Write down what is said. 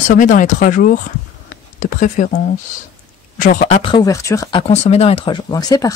Consommer dans les 3 jours, de préférence. Genre après ouverture, à consommer dans les 3 jours. Donc c'est parti.